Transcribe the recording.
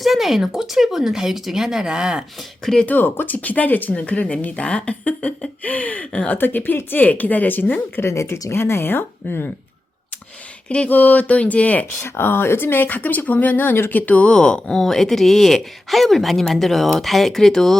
수자나에는 꽃을 보는 다육이 중에 하나라 그래도 꽃이 기다려지는 그런 애입니다. 어떻게 필지 기다려지는 그런 애들 중에 하나예요. 그리고 또 이제 요즘에 가끔씩 보면은 이렇게 또 애들이 하엽을 많이 만들어요. 그래도.